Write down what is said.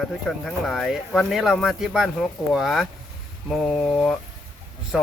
ธุชนทั้งหลาย วันนี้เรามาที่บ้านหัวกัว หมู่